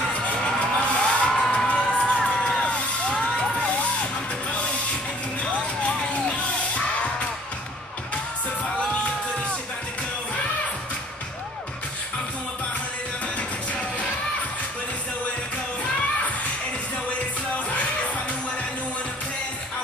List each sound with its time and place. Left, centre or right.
0.0 s music: left
1.4 s cheering: centre
1.8 s music: left
5.4 s music: left